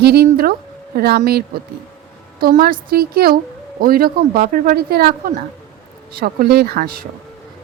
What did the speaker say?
গিরীন্দ্র রামের প্রতি, তোমার স্ত্রীকেও ওই রকম বাপের বাড়িতে রাখো না। সকলের হাস্য।